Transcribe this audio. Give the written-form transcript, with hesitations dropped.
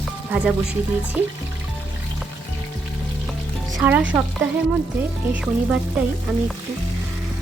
ভাজা বসিয়ে দিয়েছি। সারা সপ্তাহের মধ্যে এই শনিবারটাই আমি একটু